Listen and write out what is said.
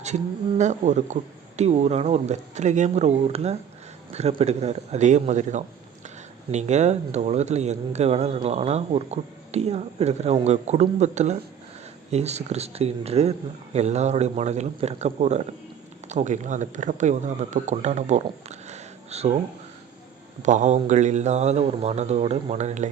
சின்ன ஒரு குட்டி ஊரான ஒரு பெத்லகேம்ங்கிற ஊரில் பிறப்பெடுக்கிறார். அதே மாதிரி தான் நீங்கள் இந்த உலகத்தில் எங்கே வேணாலும் இருக்கலாம், ஆனால் ஒரு குட்டியாக இருக்கிற உங்கள் குடும்பத்தில் இயேசு கிறிஸ்து இன்று எல்லாருடைய மனதிலும் பிறக்க போகிறாரு. ஓகேங்களா? அந்த பிறப்பை வந்து நம்ம இப்போ கொண்டாட போகிறோம். ஸோ பாவங்கள் இல்லாத ஒரு மனதோடு மனநிலை.